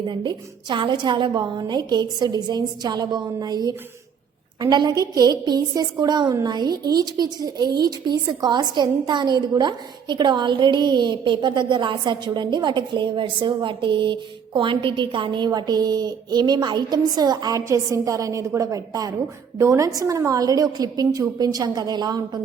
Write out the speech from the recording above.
లేదండి. చాలా చాలా బాగున్నాయి కేక్స్, డిజైన్స్ చాలా బాగున్నాయి. అండ్ అలాగే కేక్ పీసెస్ కూడా ఉన్నాయి. Each piece cost ఎంత అనేది కూడా ఇక్కడ ఆల్రెడీ పేపర్ దగ్గర రాశారు చూడండి. వాటి ఫ్లేవర్స్, వాటి క్వాంటిటీ కానీ, వాటి ఏమేమి ఐటమ్స్ యాడ్ చేసి ఉంటారు అనేది కూడా పెట్టారు. డోనట్స్ మనం ఆల్రెడీ ఒక క్లిప్పింగ్ చూపించాం కదా ఎలా ఉంటుంది.